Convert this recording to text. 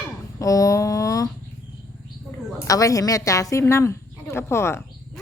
โอ้ เอาไว้ให้แม่จ๋าซิมน้ำก็พอ